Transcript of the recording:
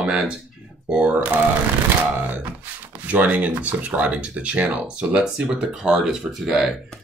Comment, or joining and subscribing to the channel. So let's see what the card is for today.